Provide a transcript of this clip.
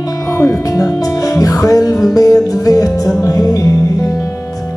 Sjuknat i självmedvetenhet.